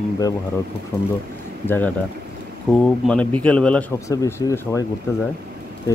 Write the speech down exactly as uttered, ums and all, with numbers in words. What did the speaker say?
ব্যবহারও খুব সুন্দর জায়গাটা। খুব মানে বিকেলবেলা সবচেয়ে বেশি সবাই ঘুরতে যায়।